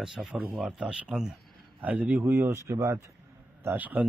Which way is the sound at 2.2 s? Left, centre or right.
Right.